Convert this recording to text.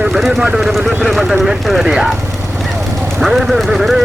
பெரிய மாட்டு பந்தயத்தில் மொத்தம் 8 வடியா. முதல் பரிசு.